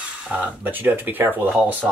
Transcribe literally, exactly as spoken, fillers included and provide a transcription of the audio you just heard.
Uh, but you do have to be careful with the hole saw.